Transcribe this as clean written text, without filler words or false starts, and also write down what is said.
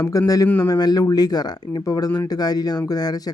നമുക്ക് എന്തായാലും മെല്ലെ ഉള്ളിൽ കയറാം. ഇനിയിപ്പോൾ ഇവിടെ നിന്നിട്ട് കാര്യമില്ല, നമുക്ക് നേരെ.